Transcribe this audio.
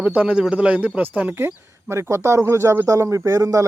జాబితా అనేది విడుదలైంది ప్రస్తుతానికి. మరి కొత్త అర్హుల జాబితాలో మీ పేరుందా?